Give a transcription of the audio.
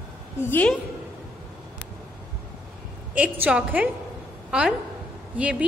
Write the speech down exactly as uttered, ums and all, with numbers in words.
ये एक चौक है और ये भी।